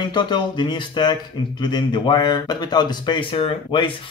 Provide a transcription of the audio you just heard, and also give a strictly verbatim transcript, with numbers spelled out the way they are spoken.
In total, the new stack, including the wire, but without the spacer, weighs